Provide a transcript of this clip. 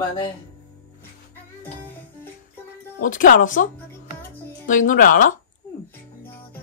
그만해. 어떻게 알았어? 너 이 노래 알아?